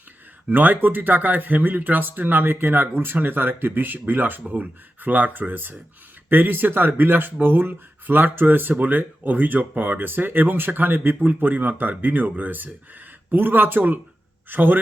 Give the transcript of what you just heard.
9 কোটি টাকায় ফ্যামিলি ট্রাস্টের নামে কেনা গুলশানে তার একটি বিলাসবহুল ফ্ল্যাট রয়েছে। প্যারিসে তার বিলাসবহুল ফ্ল্যাট রয়েছে বলে অভিযোগ পাওয়া গেছে এবং সেখানে বিপুল পরিমাণ তার বিনিয়োগ রয়েছে। পূর্বাচল শহরের।